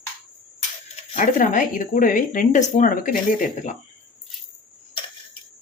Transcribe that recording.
அடுத்து நாம இது கூடவே 2 ஸ்பூன் அளவுக்கு வெந்தயத்தை எடுத்துக்கலாம்.